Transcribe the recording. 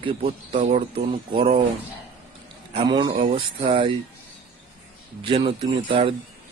প্রত্যাবর্তন করো এমন অবস্থায় যেন তুমি তার।